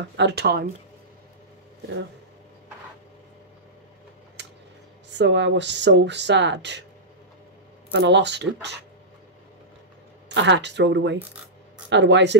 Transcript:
At a time. Yeah. So I was so sad when I lost it. I had to throw it away. Otherwise